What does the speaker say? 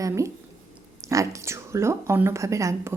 আমি, আর কিছু হলো অন্যভাবে রাখবো।